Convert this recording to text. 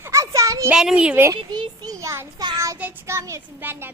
Sen hiç Benim gibi. Değilsin yani. Sen ağaca çıkamıyorsun benle.